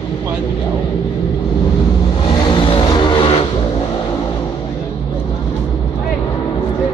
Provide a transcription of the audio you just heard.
(no speech)